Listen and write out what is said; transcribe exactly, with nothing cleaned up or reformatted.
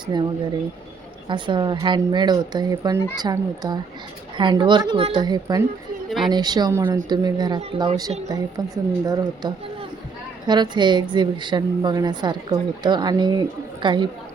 वगैरे असं हँडमेड होतं. हे पण छान होतं, हँडवर्क होतं हे पण. आणि शो म्हणून तुम्ही घरात लावू शकता. हे पण सुंदर होतं. खरंच हे एक्झिबिशन बघण्यासारखं होतं आणि काही.